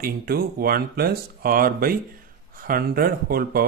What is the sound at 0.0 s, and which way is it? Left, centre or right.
Speech, right.